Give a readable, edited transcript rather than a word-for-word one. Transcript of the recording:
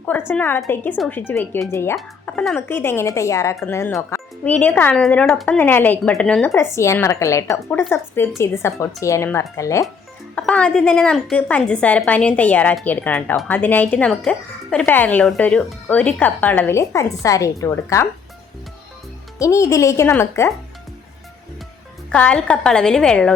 കുറച്ച് നാളത്തേക്ക് സൂക്ഷിച്ച് വെക്കുകയും ചെയ്യാം. അപ്പോൾ നമുക്ക് ഇതെങ്ങനെ തയ്യാറാക്കുന്നതെന്ന് നോക്കാം. വീഡിയോ കാണുന്നതിനോടൊപ്പം തന്നെ ആ ലൈക്ക് ബട്ടൺ ഒന്ന് പ്രസ് ചെയ്യാൻ മറക്കല്ലേ കേട്ടോ. കൂടെ സബ്സ്ക്രൈബ് ചെയ്ത് സപ്പോർട്ട് ചെയ്യാനും മറക്കല്ലേ. അപ്പോൾ ആദ്യം തന്നെ നമുക്ക് പഞ്ചസാര പാനീയം തയ്യാറാക്കിയെടുക്കണം കേട്ടോ. അതിനായിട്ട് നമുക്ക് ഒരു പാനിലോട്ടൊരു കപ്പ് അളവിൽ പഞ്ചസാര ഇട്ട് കൊടുക്കാം. ഇനി ഇതിലേക്ക് നമുക്ക് 1/4 കപ്പ് അളവിൽ വെള്ളം.